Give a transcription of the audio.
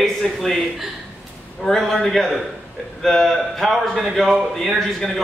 Basically, we're going to learn together. The power's going to go, the energy's going to go.